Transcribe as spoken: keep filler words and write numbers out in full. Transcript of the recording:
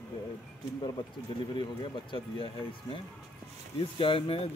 तीन बार बच्चे डिलीवरी हो गया, बच्चा दिया है इसमें। इस गाय में।